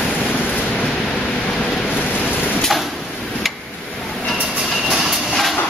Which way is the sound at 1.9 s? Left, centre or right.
Left.